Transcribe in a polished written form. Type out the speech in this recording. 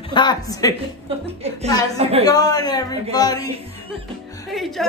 How's it going, everybody? Hey, John.